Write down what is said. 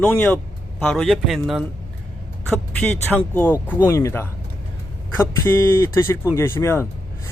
농협 바로 옆에 있는 커피 창고 90입니다. 커피 드실 분 계시면.